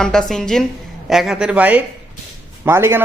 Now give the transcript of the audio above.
Untouch engine, এক হাতের bike, মালিকানা।